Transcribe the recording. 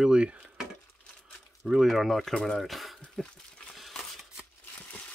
Really, really are not coming out.